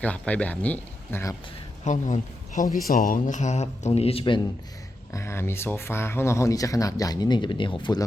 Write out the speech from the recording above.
กลับไปแบบนี้นะครับ ห้องนอนห้องที่2นะครับ ตรงนี้จะเป็น มีโซฟาห้องนอนห้องนี้จะขนาดใหญ่นิดนึงจะเป็นเตียง6ฟุตแล้ว